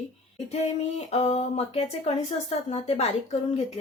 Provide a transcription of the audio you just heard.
इथे मी मक्याचे कणीस असतात ना, ते बारीक करून घेतले.